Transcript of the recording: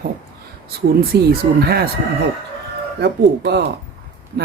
6 04 05 06 แล้วปู่ก็